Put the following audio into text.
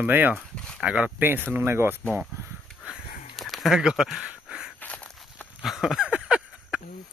Também, ó. Agora pensa num negócio bom. Agora.